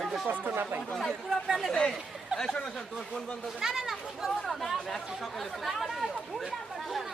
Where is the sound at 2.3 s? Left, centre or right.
Centre.